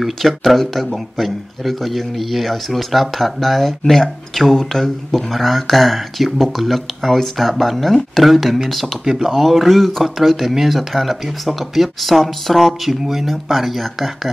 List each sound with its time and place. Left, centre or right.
0.0 s speech: centre